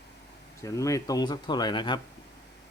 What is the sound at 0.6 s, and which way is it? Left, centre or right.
Speech, centre.